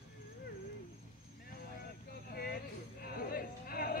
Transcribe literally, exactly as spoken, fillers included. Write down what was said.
Let's go, kids.